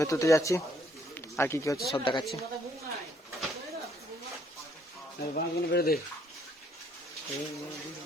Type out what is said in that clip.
ভেতরতে যাচ্ছি, আর কি কি হচ্ছে সব দেখাচ্ছি। বেড়ে দে।